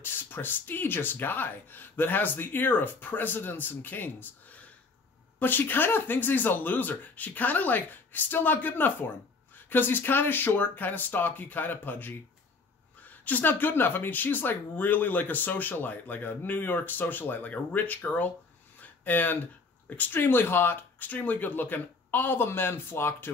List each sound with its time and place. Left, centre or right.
0.0 s speech: left
18.8 s a sound: left
19.9 s speech: left